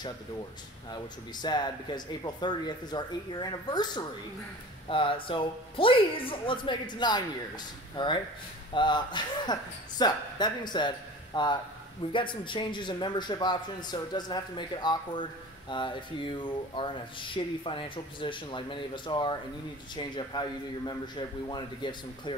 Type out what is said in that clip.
Shut the doors, which would be sad because April 30th is our 8-year anniversary. So please, let's make it to 9 years, all right? So, that being said, we've got some changes in membership options, so it doesn't have to make it awkward if you are in a shitty financial position like many of us are and you need to change up how you do your membership. We wanted to give some clear